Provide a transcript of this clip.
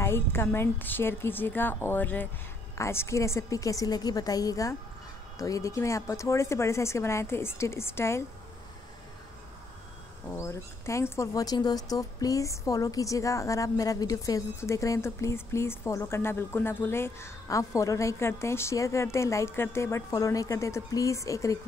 Like comment share कीजिएगा और आज की रेसिपी कैसी लगी बताइएगा। तो ये देखिए, मैं यहाँ पर थोड़े से बड़े साइज़ के बनाए थे स्ट्रीट स्टाइल। और thanks for watching दोस्तों, प्लीज़ फॉलो कीजिएगा। अगर आप मेरा वीडियो फेसबुक से देख रहे हैं तो please please follow करना बिल्कुल ना भूलें। आप फॉलो नहीं करते हैं, शेयर करते हैं, लाइक करते हैं, बट फॉलो नहीं करते, तो प्लीज़ एक रिक्वेस्ट।